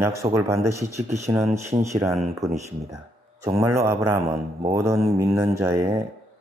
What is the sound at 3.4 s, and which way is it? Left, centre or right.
Speech, centre.